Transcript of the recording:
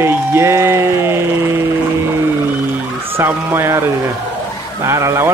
ஏ செம்மையாக இருக்குங்க, வேற லெவல்.